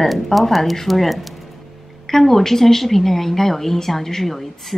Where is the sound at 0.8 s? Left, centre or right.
Centre.